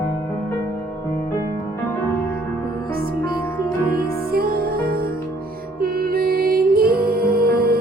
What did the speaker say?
Усміхнися мені.